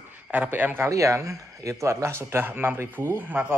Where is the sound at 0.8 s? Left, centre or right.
Right.